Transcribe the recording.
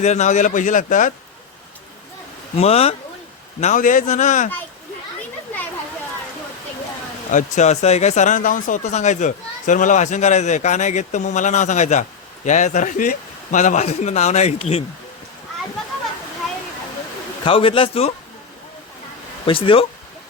नाव द्यायला पैसे लागतात, मग नाव द्यायचं ना. अच्छा, असं आहे काय? सरांना जाऊन स्वतः सांगायचं, सर मला भाषण करायचं आहे, का नाही घेत? तर मग मला नाव सांगायचा, या या सरांनी माझा भाषण नाव नाही घेतली. खाऊ घेतलास तू? पैसे देऊ?